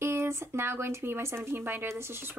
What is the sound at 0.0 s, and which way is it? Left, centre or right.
A woman's voice, right.